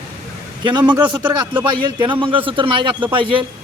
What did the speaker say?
ह्यानं मंगळसूत्र घातलं पाहिजे, त्यानं मंगळसूत्र नाही घातलं पाहिजे.